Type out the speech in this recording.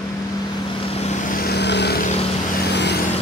(no speech)